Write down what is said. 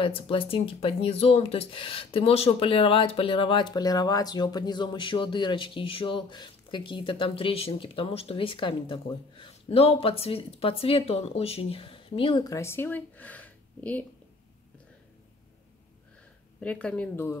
Пластинки под низом, то есть ты можешь его полировать, полировать, полировать, у него под низом еще дырочки, еще какие-то там трещинки, потому что весь камень такой. Но по цвету он очень милый, красивый и рекомендую.